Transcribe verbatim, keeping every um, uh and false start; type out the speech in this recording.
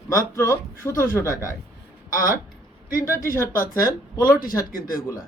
মাত্র সতেরোশো টাকায়। আর তিনটা টি শার্ট পাচ্ছেন, polo T shirt কিন্তু এগুলা।